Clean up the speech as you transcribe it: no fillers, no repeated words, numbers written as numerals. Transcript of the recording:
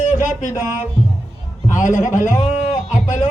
ครับพี่น้อง เอาละครับ ฮัลโหล เอาไปโล